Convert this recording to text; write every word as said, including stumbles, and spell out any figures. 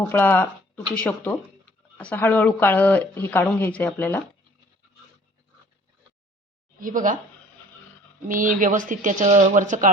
भोपळा तुटू शकतो. असं हळूहळू काळं हे काढून घ्यायचं आहे आपल्याला. हे बघा, मी व्यवस्थित त्याचं वरचं काळं.